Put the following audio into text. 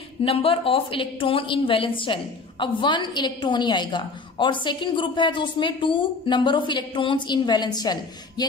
Number of electron in valence shell, अब 1 electron ही आएगा। और सेकंड ग्रुप है तो उसमें 2 number of electrons in valence shell.